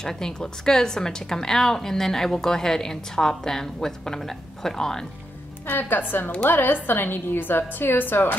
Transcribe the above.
I think looks good, so I'm gonna take them out and then I will go ahead and top them with what I'm gonna put on. I've got some lettuce that I need to use up too, so I'm